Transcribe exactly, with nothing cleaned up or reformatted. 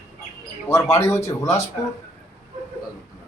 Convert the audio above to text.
ওর বাড়ি হচ্ছে হুলাসপুর।